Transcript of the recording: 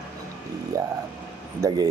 Yan.